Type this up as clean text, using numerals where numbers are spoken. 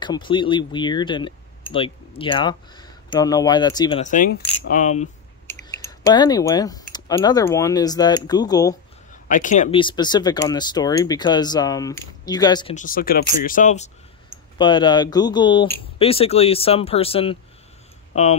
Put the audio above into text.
Completely weird and, like, yeah. I don't know why that's even a thing. But anyway, another one is that Google, I can't be specific on this story because you guys can just look it up for yourselves. But Google, basically some person